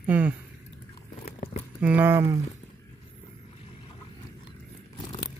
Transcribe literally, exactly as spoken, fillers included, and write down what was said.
Hmm. enam.